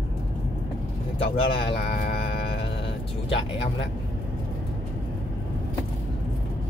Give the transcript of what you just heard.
Cái cậu đó là chủ trại ong đó.